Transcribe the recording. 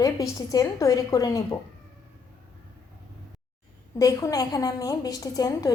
20টি chain তৈরি করে নিব। দেখুন, এখানে আমি 20টি চেন তৈরি।